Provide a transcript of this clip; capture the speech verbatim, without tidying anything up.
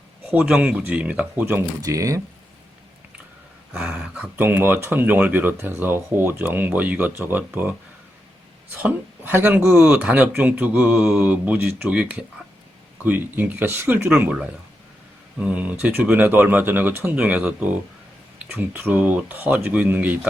호정무지입니다. 호정무지. 아, 각종 뭐 천종을 비롯해서 호정 뭐 이것저것 뭐 선, 하여간 그 단엽중투 그 무지 쪽이 그 인기가 식을 줄을 몰라요. 음, 제 주변에도 얼마 전에 그 천종에서 또 중투로 터지고 있는 게 있다.